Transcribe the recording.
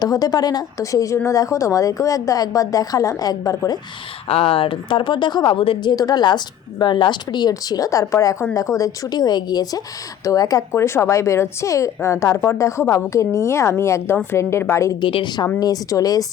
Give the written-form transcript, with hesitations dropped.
তো হতে পারে না। তো সেই জন্য দেখো তোমাদেরকেও একবার দেখালাম একবার করে। আর তারপর দেখো বাবুদের যেহেতু ওটা last last period ছিল, তারপর এখন দেখো ওদের ছুটি হয়ে গিয়েছে, তো এক এক করে সবাই বেরোচ্ছে। তারপর দেখো বাবুকে নিয়ে আমি একদম ফ্রেন্ডের বাড়ির গেটের সামনে এসে চলে এসেছি।